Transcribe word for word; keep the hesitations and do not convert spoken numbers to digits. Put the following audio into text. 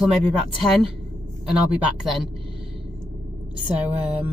Maybe about ten, and I'll be back then. So um,